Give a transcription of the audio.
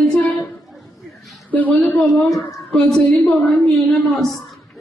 به قول بابام قاتلین واقعا میان ماست.